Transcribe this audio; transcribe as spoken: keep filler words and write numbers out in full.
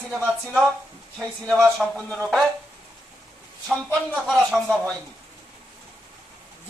Syllabus ছিল, সেই syllabus সম্পূর্ণরূপে সম্পন্ন করা সম্ভব হয়নি।